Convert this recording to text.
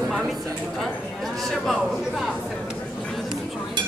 Mamica, a? Še malo.